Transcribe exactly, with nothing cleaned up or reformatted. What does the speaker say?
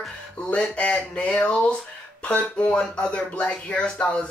lit at nails put on other black hairstylists.